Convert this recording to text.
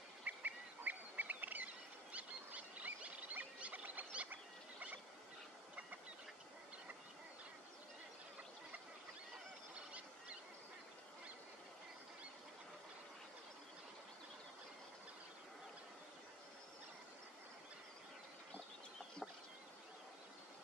(no speech)